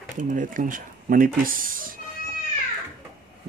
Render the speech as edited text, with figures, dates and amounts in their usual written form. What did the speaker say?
Ito, maliit lang siya. Manipis.